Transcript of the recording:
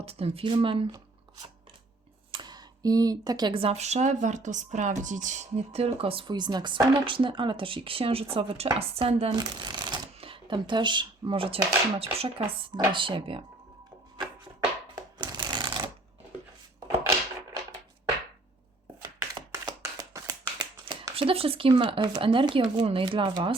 Pod tym filmem. I tak jak zawsze warto sprawdzić nie tylko swój znak słoneczny, ale też i księżycowy czy ascendent. Tam też możecie otrzymać przekaz dla siebie. Przede wszystkim w energii ogólnej dla Was.